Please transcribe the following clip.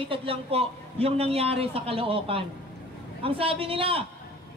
Lang po yung nangyari sa Caloocan. Ang sabi nila,